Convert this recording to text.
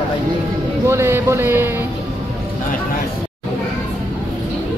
Boleh, boleh. Nice, nice.